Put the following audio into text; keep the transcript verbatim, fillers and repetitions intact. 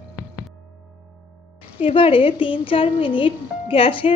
এবারে তিন চার মিনিট গ্যাসের।